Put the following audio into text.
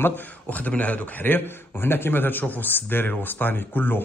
وخدمنا هذوك حرير. وهنا كما تشوفوا السداري الوسطاني كله.